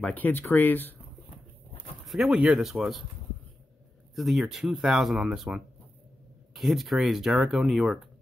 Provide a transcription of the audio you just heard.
By Kids Kraze. I forget what year this was. This is the year 2000 on this one. Kids Kraze, Jericho, New York.